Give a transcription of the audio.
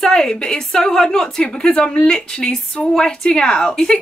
Same, but it's so hard not to because I'm literally sweating out. You think